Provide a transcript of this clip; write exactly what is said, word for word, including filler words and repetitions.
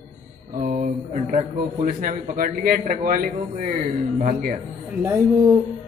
और ट्रक को पुलिस ने अभी पकड़ लिया है, ट्रक वाले को कि भाग गया? नहीं, वो।